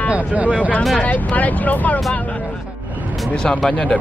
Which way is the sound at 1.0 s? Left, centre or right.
Left.